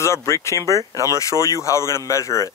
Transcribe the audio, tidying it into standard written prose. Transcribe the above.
This is our brake chamber, and I'm going to show you how we're going to measure it.